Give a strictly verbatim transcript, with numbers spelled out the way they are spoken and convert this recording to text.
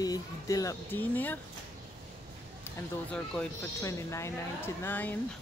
The Dillapdenia, and those are going for twenty-nine ninety-nine.